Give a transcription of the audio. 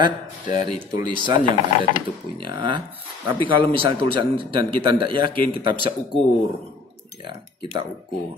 Dari tulisan yang ada di tubuhnya. Tapi kalau misalnya tulisan dan kita tidak yakin, kita bisa ukur ya, kita ukur.